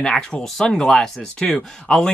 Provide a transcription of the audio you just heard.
And actual sunglasses too. I'll link